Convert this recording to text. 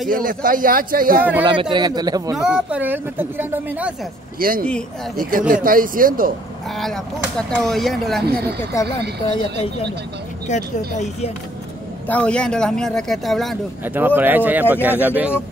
Si él está yacha ya. ¿Cómo la meter en el teléfono? No, pero él me está tirando amenazas. ¿Quién? Sí, ¿Y qué te está diciendo? A la puta, está oyendo la mierda que está hablando y todavía está diciendo. ¿Qué te está diciendo? Está oyendo las mierdas que está hablando. Ahí estamos por allá, ya, para que haga bien.